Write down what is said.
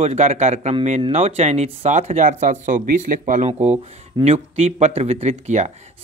रोजगार कार्यक्रम में नवचयनित 7,720 लेखपालों को नियुक्ति पत्र वितरित किया।